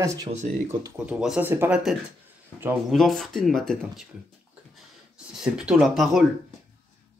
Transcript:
Tu vois, quand on voit ça, c'est pas la tête. Genre, vous vous en foutez de ma tête un petit peu. C'est plutôt la parole.